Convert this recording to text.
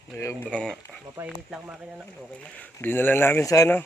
Ayun ba nga. Mapainit lang makina na, okay na. Dinala namin sa ano,